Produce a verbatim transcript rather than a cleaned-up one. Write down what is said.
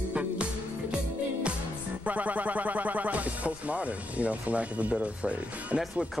It's postmodern, you know, for lack of a better phrase. And that's what